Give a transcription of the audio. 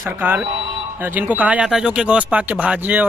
सरकार जिनको कहा जाता है, जो कि गौस पाक के भांजे।